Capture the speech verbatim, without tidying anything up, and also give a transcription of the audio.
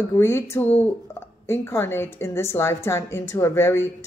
Agreed to incarnate in this lifetime into a very